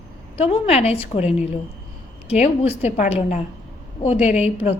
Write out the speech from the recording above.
তবু ম্যানেজ করে নিল। কেউ বুঝতে পারল না ওদের এই।